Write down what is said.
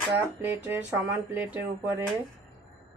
প্লেটের সমান প্লেটের উপরে।